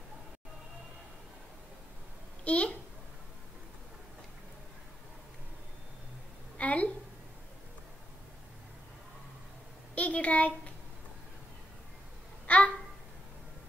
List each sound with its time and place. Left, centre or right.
2.4 s a child's voice: left
6.6 s a sound: left
9.9 s a child's voice: left
12.4 s babbling: left